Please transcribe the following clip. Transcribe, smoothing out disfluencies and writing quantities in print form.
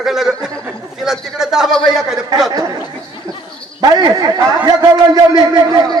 तिला तिकडे दाबा बाई एखाद्या पुलात. बाई, या गवळण जेवली.